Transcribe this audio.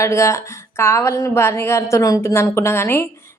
కావాలని భరణి గారితో ఉంటుంది అనుకున్నా కానీ.